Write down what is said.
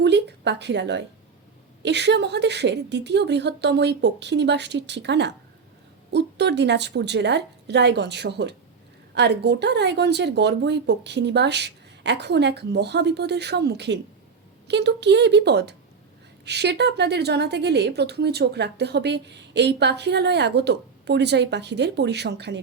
কুলিক পাখিরালয় এশিয়া মহাদেশের দ্বিতীয় বৃহত্তম এই পক্ষী নিবাসটির ঠিকানা উত্তর দিনাজপুর জেলার রায়গঞ্জ শহর। আর গোটা রায়গঞ্জের গর্ব এই পক্ষী নিবাস এখন এক মহাবিপদের সম্মুখীন। কিন্তু কি এই বিপদ, সেটা আপনাদের জানাতে গেলে প্রথমে চোখ রাখতে হবে এই পাখিরালয়ে আগত পরিযায়ী পাখিদের পরিসংখ্যানের।